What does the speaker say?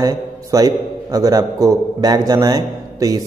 है स्वाइप, अगर आपको बैक जाना है तो इस।